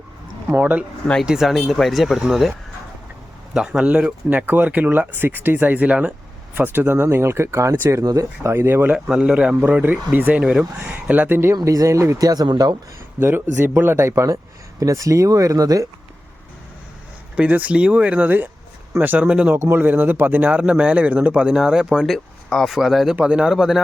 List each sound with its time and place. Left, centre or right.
0.5 s speech: right
1.2 s speech: centre
3.5 s speech: centre; by 9.0 s right
9.0 s speech: centre
9.6 s speech: right
11.6 s speech: right
13.1 s speech: right
17.3 s speech: centre
19.5 s speech: right; by 23.1 s centre
23.1 s speech: centre